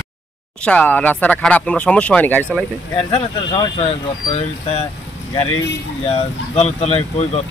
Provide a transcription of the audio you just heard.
সমস্যা, রাস্তাটা খারাপ, তোমরা সমস্যা হয়নি গাড়ি চালাইতে? গাড়ি চালাতে সমস্যা হয়, গর্ত গাড়ি জলের তলায় কই গর্ত।